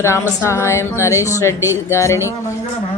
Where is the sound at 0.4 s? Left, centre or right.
Centre.